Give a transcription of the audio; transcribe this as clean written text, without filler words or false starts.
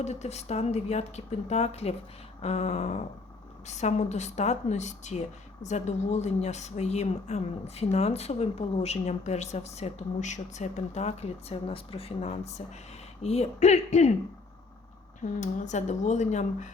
В стан дев'ятки пентаклів, самодостатності, задоволення своїм фінансовим положенням, перш за все, тому що це пентаклі, це у нас про фінанси. І задоволенням.